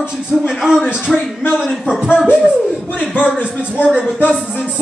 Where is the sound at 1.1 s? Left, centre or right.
Centre.